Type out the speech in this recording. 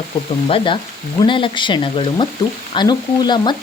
ಕುಟುಂಬದ ಗುಣಲಕ್ಷಣಗಳು ಮತ್ತು ಅನುಕೂಲ.